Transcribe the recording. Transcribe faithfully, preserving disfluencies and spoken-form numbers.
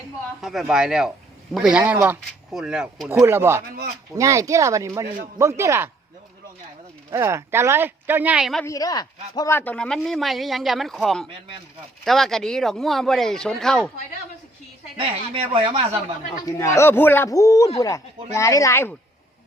เฮาไปบายแล้ว บ่เป็นหยังไงบ่ คุณแล้วคุณ คุณละบ่ แม่นบ่ ง่ายติล่ะบัดนี้มันเบิ่งติล่ะ เดี๋ยวผมจะลองง่ายมาตั้งที เออจ้าร้อยเจ้าง่ายมาพี่เด้อเพราะว่าตรงนั้นมันมีไม้มีหยังอย่ามันของ แม่นแม่นครับ แต่ว่าก็ดีดอกงัวบ่ได้สนเข้า คอยเด้อมันสิขี่ใส่ แน่อีแม่บ่ให้เอามาซ้ำบัดนี้ เอากินยา เออพูดละพูดพูดละหญ้าได้หลายพูด